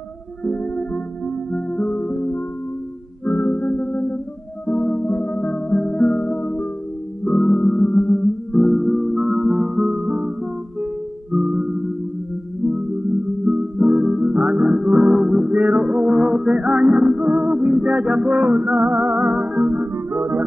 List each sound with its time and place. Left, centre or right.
0.5 s music: centre
8.5 s music: centre
11.3 s music: centre
13.5 s music: right
13.8 s music: centre
14.3 s music: right
14.6 s music: centre; by 20.4 s right